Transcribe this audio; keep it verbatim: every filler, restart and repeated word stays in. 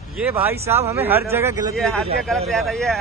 ये भाई साहब हमें हर जगह गलत ये हर जगह गलत जाता है ये।